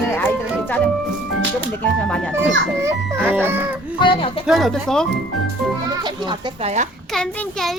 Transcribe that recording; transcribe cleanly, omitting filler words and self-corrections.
아이들은 짜증 조금 느끼는 사람 많이 안 돼. 알았어. 서연이 어땠어요? 태연이 어땠어? 오늘 캠핑 어땠어요? 캠핑.